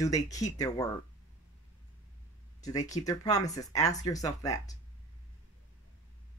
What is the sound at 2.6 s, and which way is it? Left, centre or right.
Speech, centre.